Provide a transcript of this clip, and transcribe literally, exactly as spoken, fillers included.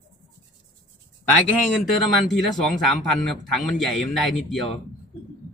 ป๋าแกให้เงินเติมน้ำมันทีละสองสามพันครับถังมันใหญ่มันได้นิดเดียว